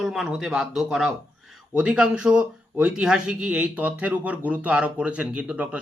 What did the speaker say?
মুসলমান হতে বাধ্য করাও। অধিকাংশ ঐতিহাসিকই এই তথ্যের উপর গুরুত্ব আরোপ করেছেন, কিন্তু ডক্টর।